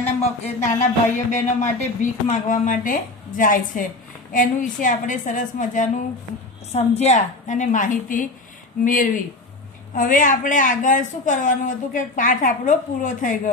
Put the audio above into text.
નાના ભાઈઓ બહેનો માટે ભીખ માગવા માટે જાય છે. એનું વિશે આપણે સરસ મજાનું સમજ્યા અને માહિતી મેળવી. હવે આપણે આગળ શું કરવાનું હતું કે પાઠ આપણો પૂરો થઈ ગયો.